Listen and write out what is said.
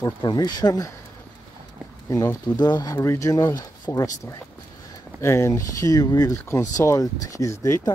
For permission, you know, to the regional forester, and he will consult his data.